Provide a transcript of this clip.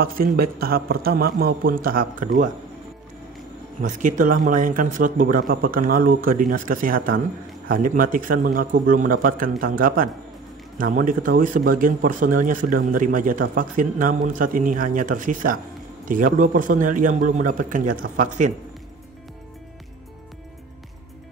Vaksin baik tahap pertama maupun tahap kedua. Meski telah melayangkan surat beberapa pekan lalu ke Dinas Kesehatan, Hanip Matiksan mengaku belum mendapatkan tanggapan. Namun diketahui sebagian personelnya sudah menerima jatah vaksin, namun saat ini hanya tersisa 32 personel yang belum mendapatkan jatah vaksin.